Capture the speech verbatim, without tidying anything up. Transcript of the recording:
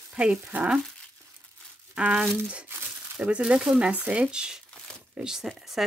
paper, and there was a little message which said,